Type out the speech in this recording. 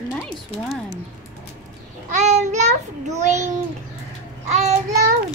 Nice one. I love doing. I love.